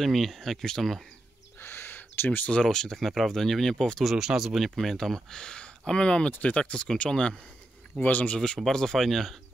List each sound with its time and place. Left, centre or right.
0.0 s speech: centre
1.6 s a sound: left
2.6 s speech: centre
4.1 s speech: centre
8.0 s speech: left
8.7 s speech: centre